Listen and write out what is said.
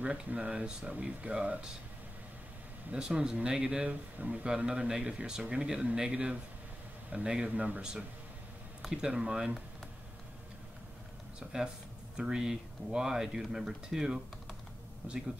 Recognize that we've got this one's negative, and we've got another negative here, so we're going to get a negative number, so keep that in mind. So F3y due to member 2 was equal